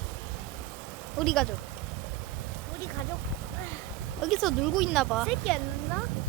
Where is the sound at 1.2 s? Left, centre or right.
Centre.